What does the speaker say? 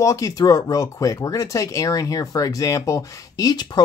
Walk you through it real quick. We're going to take Aaron here, for example. Each